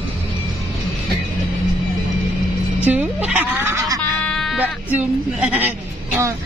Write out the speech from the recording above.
Ju. Mbak Jum. Oh.